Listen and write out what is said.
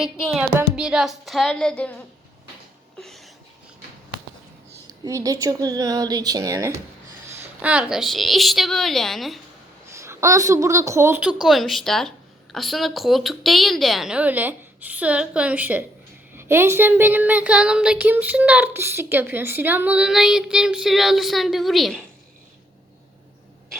Bekleyin ya, ben biraz terledim. Video çok uzun olduğu için yani. Arkadaşlar işte böyle yani. Ondan sonra burada koltuk koymuşlar. Aslında koltuk değil de yani öyle süs olarak koymuşlar. E sen benim mekanımda kimsin de artistlik yapıyorsun? Silah modundan yüklerim, silahlı sen bir vurayım.